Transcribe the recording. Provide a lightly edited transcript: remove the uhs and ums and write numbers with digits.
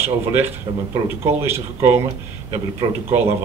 Overlegd, we hebben een protocol is er gekomen. We hebben het protocol aan.